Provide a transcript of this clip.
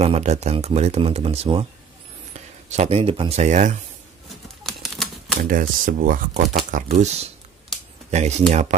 Selamat datang kembali teman-teman semua. Saat ini depan saya ada sebuah kotak kardus yang isinya apa?